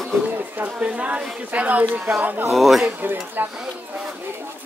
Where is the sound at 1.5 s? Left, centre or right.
Right.